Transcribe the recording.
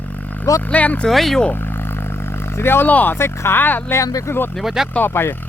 รถแล่นเสยอยู่ สิได้เอาล้อใส่ขาแล่นไปคือรถนี่บ่จักต่อไป